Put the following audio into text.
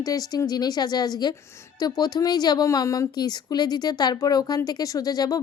Interesting জিনিস আছে আজকে। তো প্রথমেই যাব মাম্মামকে স্কুলে দিতে, তারপর ওখান থেকে সোজা যাব।